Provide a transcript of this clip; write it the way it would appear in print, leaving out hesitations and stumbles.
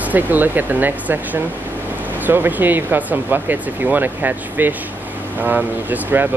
Let's take a look at the next section. So over here you've got some buckets if you want to catch fish. You just grab a